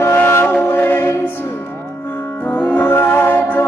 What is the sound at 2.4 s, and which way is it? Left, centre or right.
Music, left.